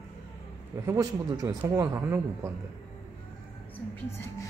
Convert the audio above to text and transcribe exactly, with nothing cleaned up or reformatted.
해보신 분들 중에 성공한 사람 한 명도 못 봤는데. 쌤 핀셋.